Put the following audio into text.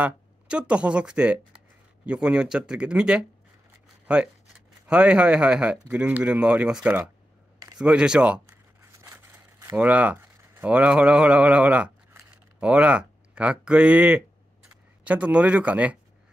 ちょっと細くて横に寄っちゃってるけど、見て。はい。はいはいはいはい。ぐるんぐるん回りますから。すごいでしょう。ほら。ほらほらほらほらほら。ほら。かっこいい。ちゃんと乗れるかね。